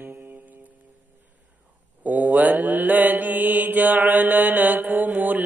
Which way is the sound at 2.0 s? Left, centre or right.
Right.